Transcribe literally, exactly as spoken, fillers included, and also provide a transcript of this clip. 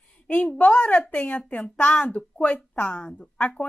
Embora tenha tentado, coitado, a